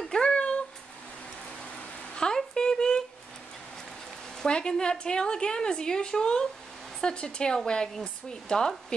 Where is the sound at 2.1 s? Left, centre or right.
Centre.